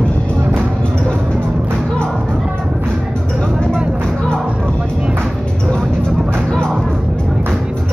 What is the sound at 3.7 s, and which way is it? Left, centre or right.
Music, right.